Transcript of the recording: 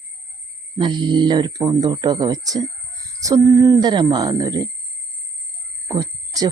നല്ലൊരു പൂന്തോട്ടമൊക്കെ വെച്ച് സുന്ദരമാകുന്നൊരു കൊച്ചു.